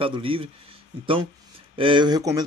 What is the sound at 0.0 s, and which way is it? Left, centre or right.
Speech, right.